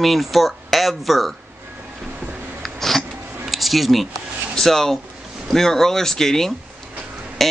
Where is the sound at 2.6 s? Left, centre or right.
Centre.